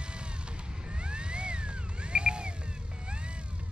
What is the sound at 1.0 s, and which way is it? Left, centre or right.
Vehicle, right.